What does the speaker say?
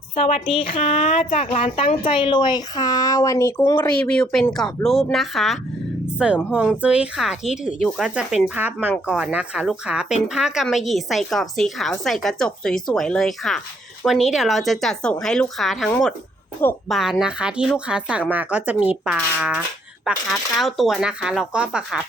สวัสดีค่ะ จากร้านตั้งใจรวยค่ะ วันนี้กุ้งรีวิวเป็นกรอบรูปนะคะ เสริมฮวงจุ้ยค่ะที่ถืออยู่ก็จะเป็นภาพมังกรนะคะ ลูกค้าเป็นผ้ากำมะหยี่ใส่กรอบสีขาวใส่กระจกสวยๆเลยค่ะ วันนี้เดี๋ยวเราจะจัดส่งให้ลูกค้าทั้งหมด 6 บานนะคะ ที่ลูกค้าสั่งมาก็จะมีปลาคาร์ฟ9ตัวนะคะแล้วก็ปลาคาร์ฟ